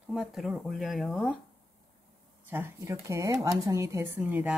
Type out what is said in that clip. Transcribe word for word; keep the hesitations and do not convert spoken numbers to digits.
토마토를 올려요. 자, 이렇게 완성이 됐습니다.